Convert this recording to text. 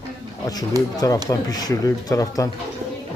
Açılıyor, bir taraftan pişiriliyor, bir taraftan.